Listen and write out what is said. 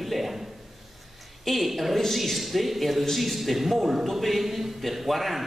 anni e resiste molto bene per 40.